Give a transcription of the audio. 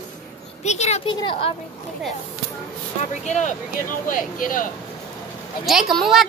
Pick it up, Aubrey. Pick it up. Aubrey, get up. You're getting all wet. Get up. Jacob, move out.